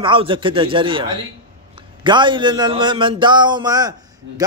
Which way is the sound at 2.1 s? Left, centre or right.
Centre.